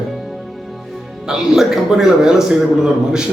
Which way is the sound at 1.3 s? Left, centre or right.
Centre.